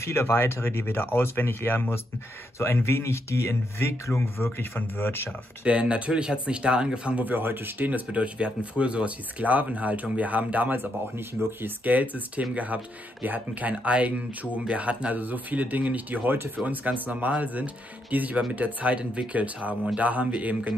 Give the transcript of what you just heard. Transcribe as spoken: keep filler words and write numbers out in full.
Viele weitere, die wir da auswendig lernen mussten, so ein wenig die Entwicklung wirklich von Wirtschaft. Denn natürlich hat es nicht da angefangen, wo wir heute stehen. Das bedeutet, wir hatten früher sowas wie Sklavenhaltung, wir haben damals aber auch nicht ein wirkliches Geldsystem gehabt, wir hatten kein Eigentum, wir hatten also so viele Dinge nicht, die heute für uns ganz normal sind, die sich aber mit der Zeit entwickelt haben. Und da haben wir eben genau